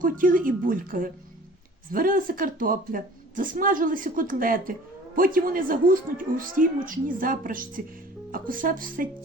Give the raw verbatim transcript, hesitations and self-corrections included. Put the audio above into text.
Хотіли і булькали. Зварилася картопля, засмажилися котлети, потім вони загуснуть у густій мучній запражці, а коса все.